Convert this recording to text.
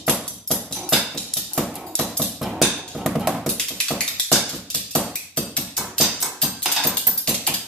(no speech)